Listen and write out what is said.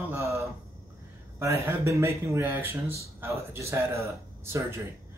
But I have been making reactions. I just had a surgery.